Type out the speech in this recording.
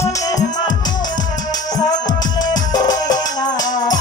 মনের মানুষ সকলে পাই না।